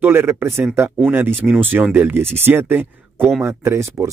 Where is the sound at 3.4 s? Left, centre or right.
Right.